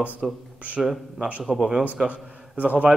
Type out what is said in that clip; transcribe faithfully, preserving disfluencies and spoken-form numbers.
Prostu przy naszych obowiązkach. Zachowajmy.